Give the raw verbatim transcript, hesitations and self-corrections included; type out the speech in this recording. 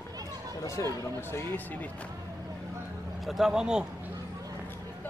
Ya lo sé, pero me seguís y listo. Ya está, vamos.